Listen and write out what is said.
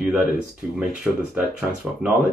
Do that is to make sure there's that transfer of knowledge.